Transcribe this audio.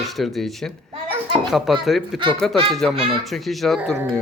Karıştırdığı için. Kapatıp bir tokat atacağım ona. Çünkü hiç rahat durmuyor.